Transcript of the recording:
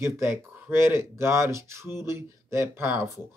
Give that credit. God is truly that powerful.